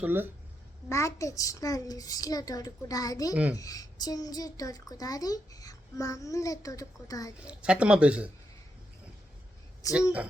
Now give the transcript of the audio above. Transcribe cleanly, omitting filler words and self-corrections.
சொல்லு. பேட் டச்னா லிப்ஸில் தொடக்கூடாது, சிஞ்சு தொடக்கூடாது, மம்மில் தொடக்கூடாது. சத்தமாக பேசு.